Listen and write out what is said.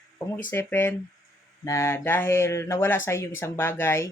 Huwag mong isipin na dahil nawala sa iyo yung isang bagay,